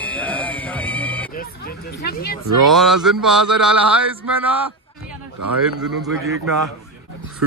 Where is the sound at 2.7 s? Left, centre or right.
Centre.